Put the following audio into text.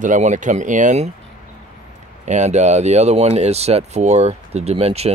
that I want to come in, and the other one is set for the dimension.